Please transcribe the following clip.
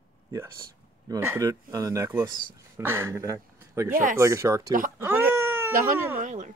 Yes. You want to put it on a necklace? Put it on your neck? Like a shark tooth? The 100 miler.